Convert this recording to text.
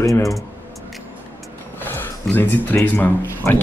Mesmo. 203, mano.